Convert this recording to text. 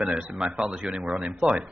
Spinners in my father's union were unemployed.